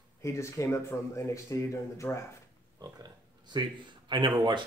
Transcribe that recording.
He just came up from NXT during the draft. Okay. See, I never watched.